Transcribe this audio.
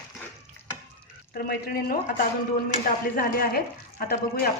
तर मैत्रिणींनो, आता अजून 2 मिनटं आपली झाली आहेत. आता बघूया.